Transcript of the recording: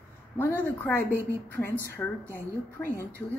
One of the crybaby prince heard Daniel praying to his